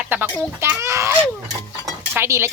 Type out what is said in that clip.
ตำบักหุ่งเก้า ขายดีแล้ว